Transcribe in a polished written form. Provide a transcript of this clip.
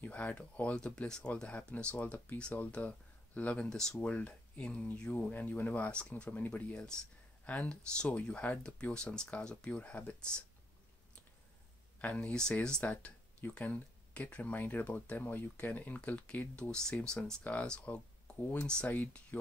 You had all the bliss, all the happiness, all the peace, all the love in this world in you, and you were never asking from anybody else. And so you had the pure sanskaars or pure habits. And he says that you can get reminded about them, or you can inculcate those same sanskaars, or go inside